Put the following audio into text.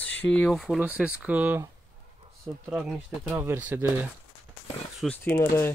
Și o folosesc să trag niște traverse de susținere.